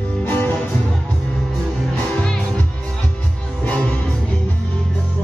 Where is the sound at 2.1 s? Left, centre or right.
Centre.